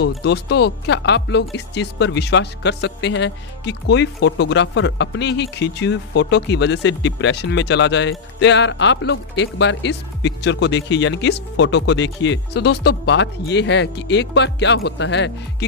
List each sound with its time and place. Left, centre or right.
0.0 s speech: left